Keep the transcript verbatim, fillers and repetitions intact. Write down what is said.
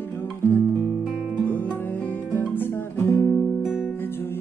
Vorrei danzare e gioire.